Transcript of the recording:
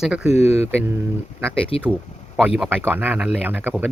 นั่นก็คือเป็นนักเตะที่ถูกปล่อยยืมออกไปก่อนหน้านั้นแล้วนะก็ผมก็